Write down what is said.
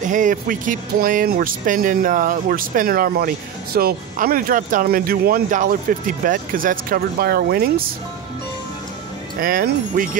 Hey, if we keep playing, we're spending our money. So I'm going to drop down. I'm going to do $1.50 bet because that's covered by our winnings. And we get.